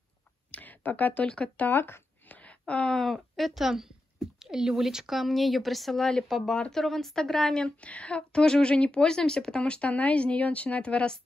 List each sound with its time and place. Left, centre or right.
0.5 s a sound: left
1.3 s speech: left
1.7 s speech: left
2.2 s a sound: left
2.9 s speech: centre
7.8 s speech: left